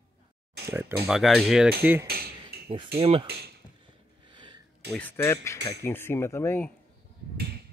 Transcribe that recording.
Aí tem um bagageiro aqui em cima. Um step aqui em cima também.